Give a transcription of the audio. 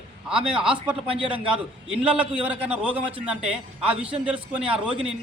ఆమె హాస్పిటల్ పనిచేయడం కాదు, ఇళ్లకు ఎవరికైనా రోగం వచ్చిందంటే ఆ విషయం తెలుసుకొని ఆ రోగిని.